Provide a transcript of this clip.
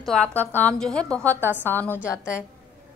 तो आपका काम जो है बहुत आसान हो जाता है।